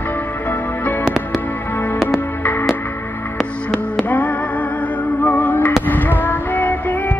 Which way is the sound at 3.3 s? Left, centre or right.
Centre.